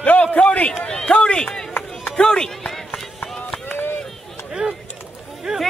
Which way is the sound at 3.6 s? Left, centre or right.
Left.